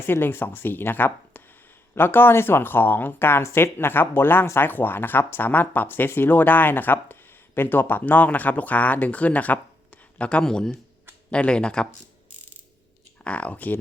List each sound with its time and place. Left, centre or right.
0.0 s speech: left
10.4 s speech: centre
11.3 s speech: left
13.2 s speech: left